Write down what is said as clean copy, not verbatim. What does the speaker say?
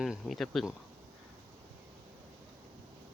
มีแต่ผึ้ง